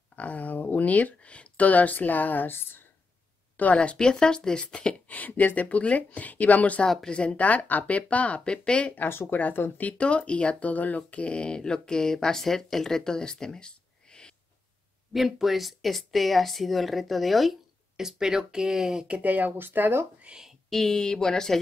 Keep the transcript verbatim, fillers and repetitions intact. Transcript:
a unir todas las, todas las piezas de este, de este puzzle y vamos a presentar a Pepa, a Pepe, a su corazoncito y a todo lo que, lo que va a ser el reto de este mes. Bien, pues este ha sido el reto de hoy. Espero que, que te haya gustado y bueno, si